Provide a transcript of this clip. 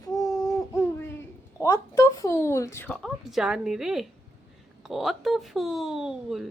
কত ফুল, সব জানি রে, কত ফুল।